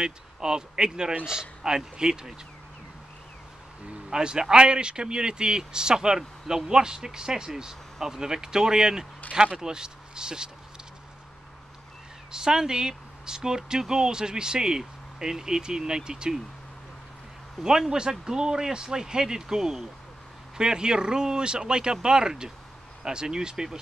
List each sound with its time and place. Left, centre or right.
0.0 s speech: centre
4.1 s speech: centre
12.3 s speech: centre
17.6 s speech: centre